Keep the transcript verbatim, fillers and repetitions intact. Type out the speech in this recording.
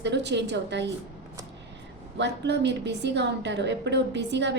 Change అవుతాయి. వర్క్లో మీరు బిజీగా ఉంటారు. ఎప్పుడూ బిజీగా.